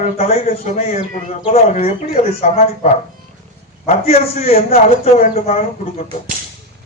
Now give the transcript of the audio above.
தலையில சுமை ஏற்படுகிற போது அவர்கள் எப்படி அதை சமாளிப்பார்கள்? மத்திய அரசு எந்த அழுத்தம் வேண்டுமானாலும் கொடுக்கட்டும்.